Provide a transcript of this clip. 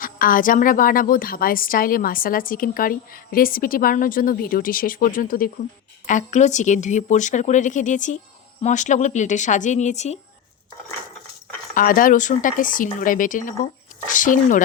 আজ আমরা বানাবো ধাবা স্টাইলে মাসালা চিকেন কারি। রেসিপিটি বানানোর জন্য ভিডিওটি শেষ পর্যন্ত দেখুন। 1 কিলো চিকেন ধুয়ে পরিষ্কার করে রেখে দিয়েছি। মশলাগুলো প্লেটে সাজিয়ে নিয়েছি। আদা রসুনটাকে শিলনোড়ায় বেটে নেব। শিলনোড়া।